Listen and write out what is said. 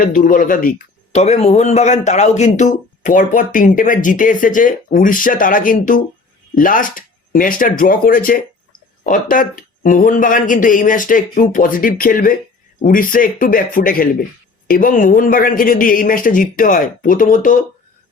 দুর্বলতা দিক। তবে মোহনবাগান তারাও কিন্তু পরপর তিনটে ম্যাচ জিতে এসেছে। উড়িষ্যা তারা কিন্তু লাস্ট ম্যাচটা ড্র করেছে। অর্থাৎ মোহনবাগান কিন্তু এই ম্যাচটা একটু পজিটিভ খেলবে, উড়িষ্যা একটু ব্যাকফুটে খেলবে। এবং মোহনবাগানকে যদি এই ম্যাচটা জিততে হয়, প্রথমত